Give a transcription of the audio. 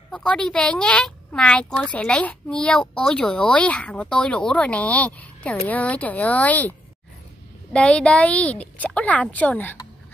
Cô đi về nhé. Mai cô sẽ lấy nhiều. Ôi trời ơi, hàng của tôi đủ rồi nè. Trời ơi, trời ơi. Đây đây, để cháu làm cho nè.